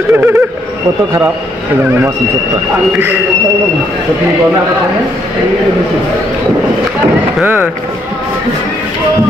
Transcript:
কত খারাপ এই মাসুম চোখটা। হ্যাঁ।